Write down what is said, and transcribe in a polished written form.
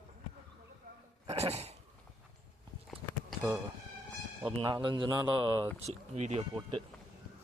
So ஒரு 4-5 நாளாக ஆச்சு வீடியோ போட்டு.